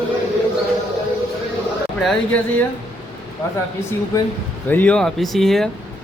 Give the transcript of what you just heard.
આપણે આવી ગયા છીએ પાછા પીસી ઉપર. જોઈ લ્યો, આ પીસી છે.